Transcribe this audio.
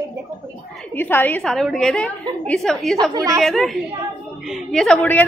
ये सारे उठ गए थे, ये सब उठ गए थे, ये सब उठ गए।